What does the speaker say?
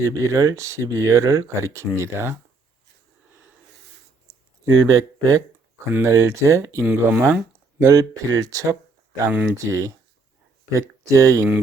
11월, 12월을 가리킵니다. 일백백 건널제 임금왕 넓힐척 땅지 백제.